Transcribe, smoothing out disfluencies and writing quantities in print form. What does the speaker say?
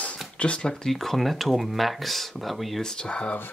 Just like the Cornetto Max that we used to have.